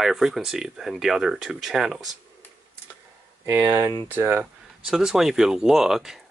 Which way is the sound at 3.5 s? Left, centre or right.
Right.